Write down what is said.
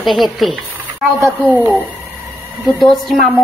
Derreter. A calda do doce de mamão.